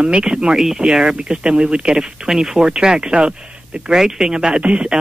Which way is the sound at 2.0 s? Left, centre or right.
Centre.